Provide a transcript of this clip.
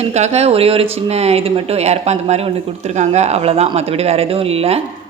ஒரே ஒரு சின்ன இது மட்டும் ஏற்ப அந்த மாதிரி ஒன்று கொடுத்துருக்காங்க, அவ்வளோதான். மற்றபடி வேறு எதுவும் இல்லை.